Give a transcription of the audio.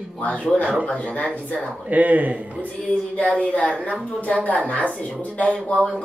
Wazviona, Robert, zvandanditsanangura kuti iri dare iri harina kutotanga nhasi, zvekuti dai kwawenga.